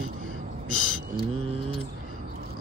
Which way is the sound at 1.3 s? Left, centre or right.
Right.